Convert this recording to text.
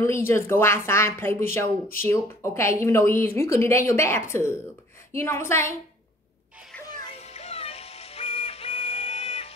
Just go outside and play with your ship, okay? Even though it is, you could do that in your bathtub. You know what I'm saying?